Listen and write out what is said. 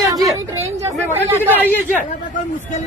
અમારી ટ્રેન જશે. અમે વગર ટિકિટે આવીએ છીએ. કોઈ મુશ્કેલી.